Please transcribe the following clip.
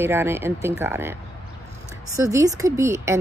On it and think on it. So these could be